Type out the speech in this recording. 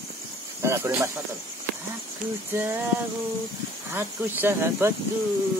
Nah, lagu Mas Fatul. Aku tahu, aku sahabatku.